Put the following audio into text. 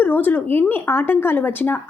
రోజులు ఎన్ని ఆటంకాలు వచ్చినా.